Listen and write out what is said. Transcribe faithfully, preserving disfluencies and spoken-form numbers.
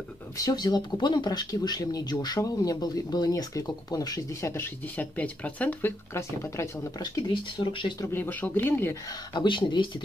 Все взяла по купонам, порошки вышли мне дешево. У меня было, было несколько купонов шестьдесят и шестьдесят пять процентов. Их как раз я потратила на порошки. двести сорок шесть рублей вышел Гринли, обычно двести.